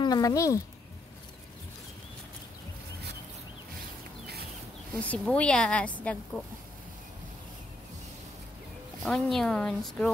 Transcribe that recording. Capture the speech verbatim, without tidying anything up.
Naman eh. Yung sibuyas, dagko. Onions, grow.